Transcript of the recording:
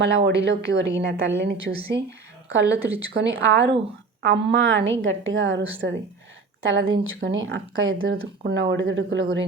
ఒడిలోకి ఒరిగిన తల్లిని చూసి కళ్ళు తుడుచుకొని ఆరు అమ్మా అని గట్టిగా అరుస్తుంది. తలదించుకొని అక్క ఎదుర్కొన్న ఒడిదుడుకుల గురించి.